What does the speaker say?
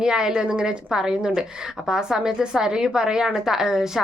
ആയാലും എന്നിങ്ങനെ പറയുന്നുണ്ട്. അപ്പൊ ആ സമയത്ത് സരയു പറയാണ്,